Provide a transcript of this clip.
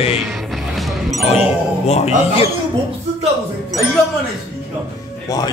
와, 이게 나도 못 쓴다고 새끼야. 이것만 해, 씨, 이거. 와.